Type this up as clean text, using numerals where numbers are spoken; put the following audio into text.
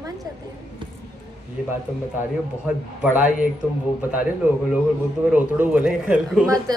मान जाते हैं। ये बात तुम बता रही हो बहुत बड़ा, ये एक तुम वो बता रहे हो लोगों को, लोग वो तुम्हें रोतड़ू बोले कल को। मत।